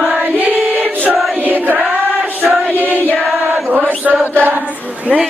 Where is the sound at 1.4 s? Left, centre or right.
Right.